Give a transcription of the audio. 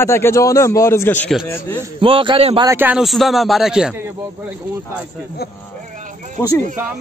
Akajonim, boringizga shukr. Mo qarang, barakani ustidaman, baraka. Qo'shing.